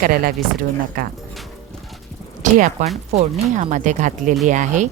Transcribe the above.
करायला विसरू नका, जी आपण फोडणी ह्यामध्ये घातलेली आहे.